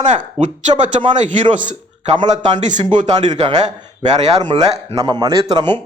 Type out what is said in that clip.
உச்சபட்சமான heroes கமலை தாண்டி சிம்புவை தாண்டி இருக்காங்க. வேற யாரும் இல்லை, நம்ம மணிரத்னமும்.